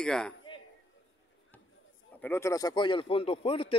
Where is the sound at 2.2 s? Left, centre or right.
Centre.